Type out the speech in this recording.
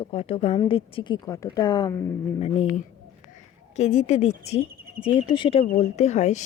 কত গ্রাম দিচ্ছি কি কতটা মানে কেজিতে দিচ্ছি, যেহেতু সেটা বলতে হয়।